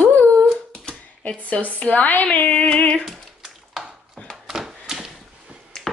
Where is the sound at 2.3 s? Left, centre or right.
Left.